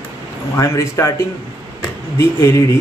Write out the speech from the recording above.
I am restarting the LED.